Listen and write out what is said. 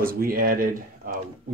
We